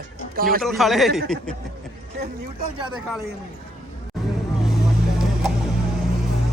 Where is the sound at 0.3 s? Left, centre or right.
Right.